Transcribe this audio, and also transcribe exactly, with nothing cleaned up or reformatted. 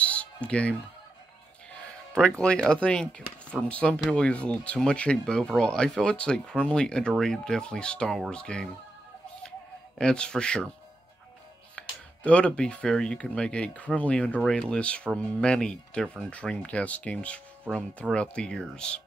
game. Frankly, I think from some people it's a little too much hate, but overall, I feel it's a criminally underrated, definitely Star Wars game. That's for sure. Though, to be fair, you could make a criminally underrated list for many different Dreamcast games from throughout the years.